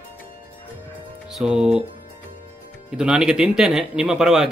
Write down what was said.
So ಇದು ನಾನೀಗ ತಿಂತೇನೆ ನಿಮ್ಮ ಪರವಾಗಿ.